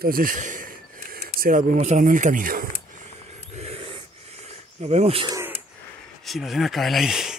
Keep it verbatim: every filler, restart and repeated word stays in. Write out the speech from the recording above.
Entonces se las voy mostrando en el camino. Nos vemos. Si no se me acaba el aire.